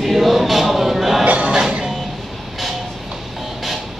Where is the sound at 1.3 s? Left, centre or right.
Right.